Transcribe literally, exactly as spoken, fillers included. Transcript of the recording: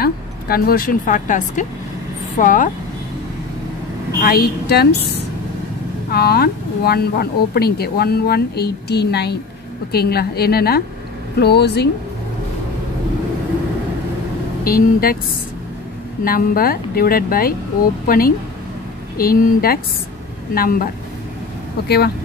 Conversion ஃபேக்டர்ஸ்க்கு for items on one one ஓப்பனிங்க்கு one one eighty nine, ஓகேங்களா? என்னென்னா closing index number divided by opening index number, ஓகேவா?